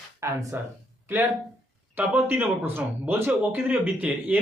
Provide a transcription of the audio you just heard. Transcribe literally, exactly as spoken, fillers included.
Answer. Clear? তারপর তিন নম্বর প্রশ্ন বলছে, ওকেন্দ্রীয় বৃত্তের।